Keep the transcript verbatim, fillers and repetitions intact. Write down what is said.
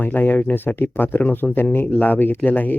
महिला या योजनेसाठी पात्र नसून त्यांनी लाभ घेतलेला आहे.